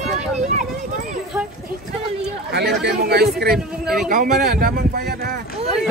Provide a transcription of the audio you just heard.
Halin kay mong ice cream. Ini kahuman na, damang bayad ha.